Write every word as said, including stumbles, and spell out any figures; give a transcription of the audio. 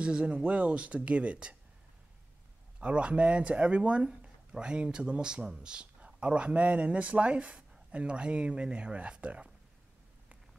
And wills to give it. Ar-Rahman to everyone, Rahim to the Muslims. Ar-Rahman in this life and Rahim in the hereafter.